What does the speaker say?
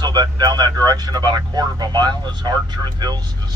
So that down that direction about a quarter of a mile is Hard Truth Hills.